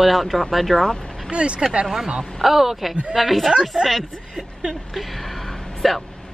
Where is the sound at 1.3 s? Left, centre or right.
Right.